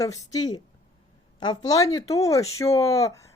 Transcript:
Товсті, а в плані того, що.